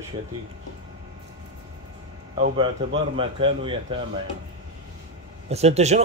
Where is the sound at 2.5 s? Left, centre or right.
Centre.